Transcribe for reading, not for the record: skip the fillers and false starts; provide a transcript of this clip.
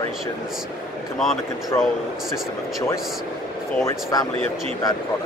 Command and control system of choice for its family of GBAD products.